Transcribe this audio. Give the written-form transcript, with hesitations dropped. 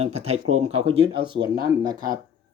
องพไทยกรมเขาก็ยึดเอาส่วนนั้นนะครับ